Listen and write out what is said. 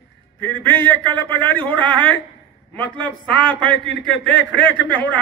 फिर भी ये कालाबाजारी हो रहा है। मतलब साफ है कि इनके देख रेख में हो रहा।